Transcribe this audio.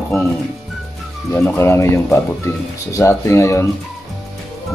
Kung gaano karami yung paabutin. So sa atin ngayon,